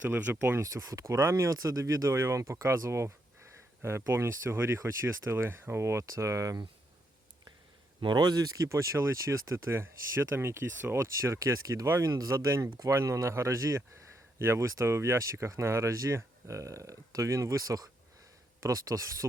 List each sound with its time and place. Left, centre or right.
0.1 s speech: right
0.6 s speech: right
8.0 s speech: right